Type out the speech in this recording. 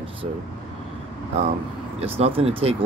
So it's nothing to take